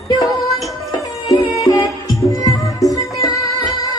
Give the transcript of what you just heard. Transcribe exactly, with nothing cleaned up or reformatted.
ดวงเนตรลัคนา